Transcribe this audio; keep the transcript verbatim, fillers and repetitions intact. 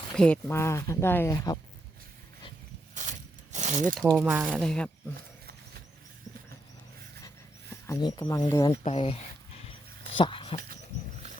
เพจมาได้เลยครับ หรือโทรมาก็ได้ครับ อันนี้กำลังเดินไป สระครับ